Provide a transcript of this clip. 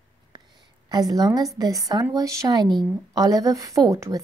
As long as the sun was shining, Oliver fought with